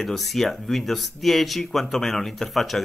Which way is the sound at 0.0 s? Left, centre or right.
Centre.